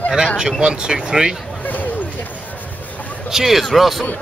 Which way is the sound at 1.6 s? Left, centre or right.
Left.